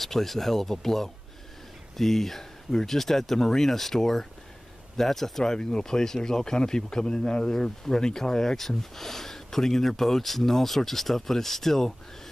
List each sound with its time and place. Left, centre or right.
0.0 s speech: centre
5.4 s speech: centre